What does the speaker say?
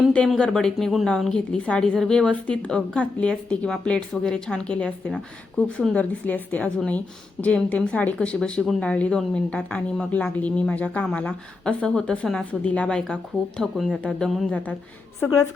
तेम गडबडीत मी गुंडाळून घेतली. साडी जर व्यवस्थित घातली असती किंवा प्लेट्स वगैरे छान केले असते ना, खूप सुंदर दिसली असते अजूनही. जेमतेम साडी कशी बशी गुंडाळली 2 मिनिटात आणि मग लागली मी माझ्या कामाला. असं होतं सणासुदीला, बायका खूप थकून जातात, दमून जातात सगळंच.